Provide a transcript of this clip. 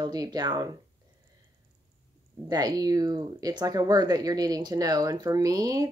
Deep down that it's like a word that you're needing to know. And for me,